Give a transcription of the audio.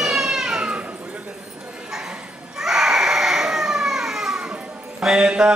సమేత.